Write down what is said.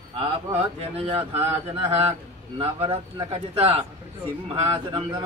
ఆపోజనయధాజనః నవరత్నఖచిత సింహాసనం.